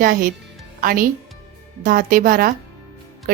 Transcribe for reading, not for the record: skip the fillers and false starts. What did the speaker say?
आहेत आणि 10 ते 12.